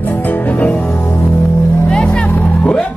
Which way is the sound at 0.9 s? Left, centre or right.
Left.